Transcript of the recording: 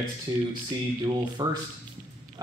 X2C dual first.